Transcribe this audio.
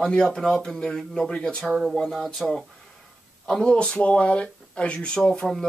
On the up and up, and nobody gets hurt or whatnot. So I'm a little slow at it, as you saw from